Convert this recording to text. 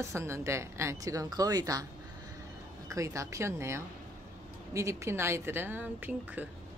었는데 지금 거의 다 피었네요. 미리 핀 아이들은 핑크.